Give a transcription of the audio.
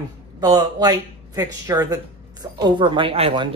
The light fixture that's over my island.